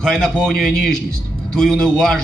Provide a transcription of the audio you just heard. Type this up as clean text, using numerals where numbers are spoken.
Хай наповнює ніжність твою неуважність.